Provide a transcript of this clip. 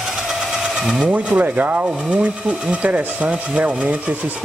Muito legal, muito interessante realmente esse